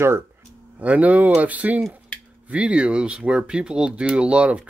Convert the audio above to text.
Sharp. I know I've seen videos where people do a lot of